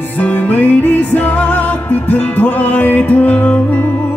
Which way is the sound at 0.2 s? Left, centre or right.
Left.